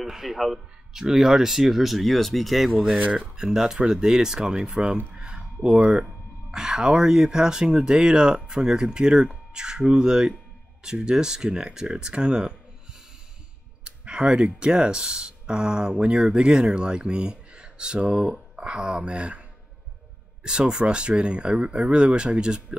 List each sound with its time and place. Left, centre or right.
0.0 s speech: centre
3.1 s speech: right
5.1 s a sound: centre
6.5 s speech: centre
13.8 s speech: centre
20.4 s speech: centre